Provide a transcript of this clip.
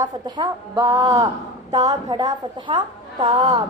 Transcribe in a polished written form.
ஃபத்ஹா பா, தா கடா ஃபத்ஹா தா.